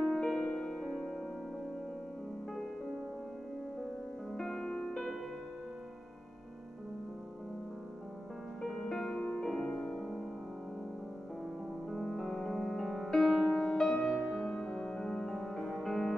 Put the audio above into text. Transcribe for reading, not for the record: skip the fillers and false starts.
(no speech)